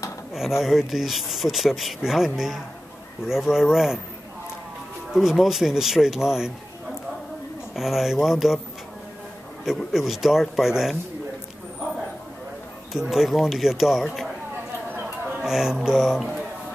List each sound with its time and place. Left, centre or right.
0.6 s speech: centre
5.1 s speech: centre
7.7 s speech: centre
9.9 s speech: centre
12.9 s speech: centre
15.0 s a sound: right
15.4 s speech: centre